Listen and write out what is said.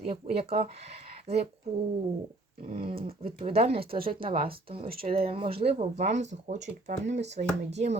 За яку відповідальність лежить на вас, тому що, можливо, вам захочуть певними своїми діями.